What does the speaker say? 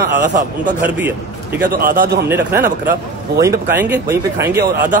आगा साहब, उनका घर भी है, ठीक है। तो आधा जो हमने रखना है ना बकरा, वो वहीं पे पकाएंगे, वहीं पे खाएंगे, और आधा।